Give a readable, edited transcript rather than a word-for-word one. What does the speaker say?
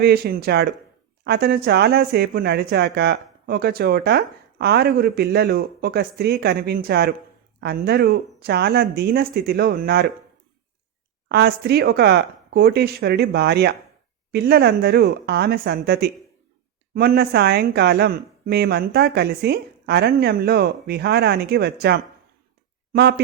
ప్రవేశించాడు. అతను చాలాసేపు నడిచాక ఒకచోట ఆరుగురు పిల్లలు, ఒక స్త్రీ కనిపించారు. అందరూ చాలా దీనస్థితిలో ఉన్నారు. ఆ స్త్రీ ఒక కోటీశ్వరుడి భార్య. పిల్లలందరూ ఆమె సంతతి. మొన్న సాయంకాలం మేమంతా కలిసి అరణ్యంలో విహారానికి వచ్చాం. మా